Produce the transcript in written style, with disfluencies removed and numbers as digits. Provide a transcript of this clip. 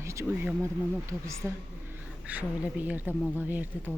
Hiç uyuyamadım ama otobüste. Şöyle bir yerde mola verdi.